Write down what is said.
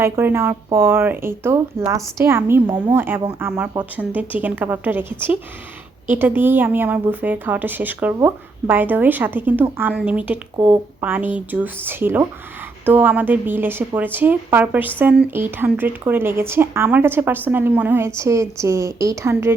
Try করে নেওয়ার পর এই তো লাস্টে আমি মোমো এবং আমার পছন্দের চিকেন কাবাবটা রেখেছি। এটা দিয়েই আমি আমার বুফের খাওয়াটা শেষ করব। By the way, সাথে কিন্তু আনলিমিটেড কোক, পানি, জুস ছিল। তো আমাদের বিল এসে পড়েছে, পার পারসন 800 করে লেগেছে। আমার কাছে পার্সোনালি মনে হয়েছে যে 800।